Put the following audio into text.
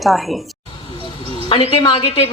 आहे. आणि ते मागे ते.